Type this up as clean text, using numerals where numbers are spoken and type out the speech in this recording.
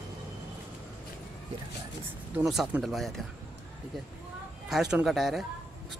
ये रहा टायर, दोनों साथ में डलवाया था, ठीक है। फायरस्टोन का टायर है।